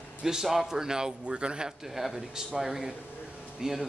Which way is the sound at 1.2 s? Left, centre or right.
Right.